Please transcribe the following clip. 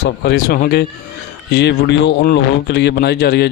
सब खैरियत से होंगे। ये वीडियो उन लोगों के लिए बनाई जा रही है।